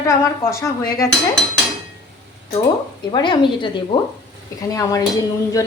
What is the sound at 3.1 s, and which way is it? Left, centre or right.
A woman's voice, centre.